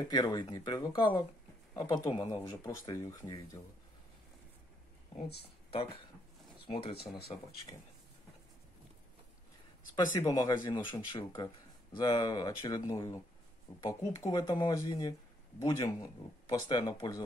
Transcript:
Первые дни привыкала, а потом она уже просто их не видела. Вот так смотрится на собачке. Спасибо магазину Шиншилка за очередную покупку в этом магазине. Будем постоянно пользоваться.